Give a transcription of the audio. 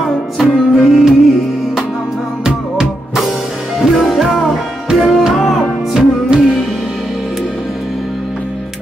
To me. No, no, no. You don't belong to me.